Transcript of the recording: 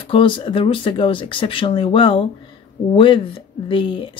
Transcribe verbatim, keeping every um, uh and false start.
Of course, the rooster goes exceptionally well with the